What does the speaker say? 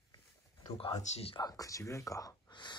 どうか8時、あ、9時ぐらいか。